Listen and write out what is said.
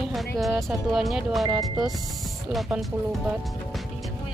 Harga satuannya 280 baht.